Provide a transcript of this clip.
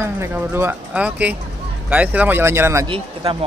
Mereka berdua. Oke. Guys, kita mau jalan-jalan lagi. Kita mau